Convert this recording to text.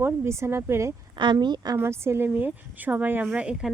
বিছানা পেরে আমি, আমার ছেলে মেয়ে সবাই আমরা এখানে।